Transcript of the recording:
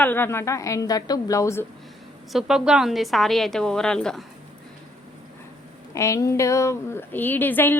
Colour అనమాట. And that blouse సూపర్గా ఉంది సారీ అయితే ఓవరాల్గా. అండ్ ఈ డిజైన్.